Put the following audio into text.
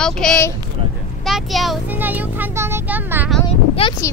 OK，大家，我现在又看到那个马航要起。